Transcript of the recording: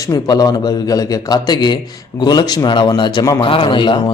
ಫಲಾನುಭವಿಗಳಿಗೆ ಖಾತೆಗೆ ಗೃಹಲಕ್ಷ್ಮಿ ಹಣವನ್ನು ಜಮಾ ಮಾಡ್ತಾ ಇಲ್ಲ.